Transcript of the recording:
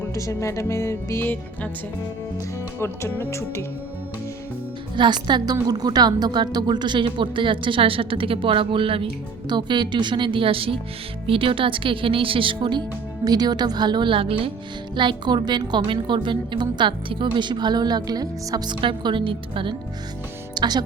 গুলটুসের ম্যাডামের বিয়ে আছে, ওর জন্য ছুটি। রাস্তা একদম গুটগুটা অন্ধকার। তো গুলটু সেই যে পড়তে যাচ্ছে, 7:30 থেকে পড়া বললামই, তো ওকে টিউশনে দিয়ে আসি। ভিডিওটা আজকে এখানেই শেষ করি। ভিডিওটা ভালো লাগলে লাইক করবেন, কমেন্ট করবেন এবং তার থেকেও বেশি ভালো লাগলে সাবস্ক্রাইব করে নিতে পারেন। আশা।